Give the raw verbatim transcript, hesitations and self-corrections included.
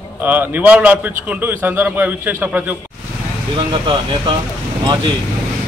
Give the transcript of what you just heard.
నివాళులు అర్పించుకుంటూ ఈ సందర్భంగా విచ్చేసిన ప్రతి ఒక్క దివంగత నేత మాజీ.